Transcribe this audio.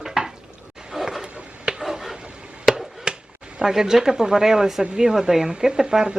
Так, аджика поварилася 2 годинки. Тепер